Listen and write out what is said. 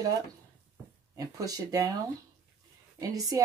It up and push it down. And you see